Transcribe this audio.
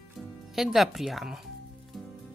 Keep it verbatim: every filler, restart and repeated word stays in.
Ed apriamo.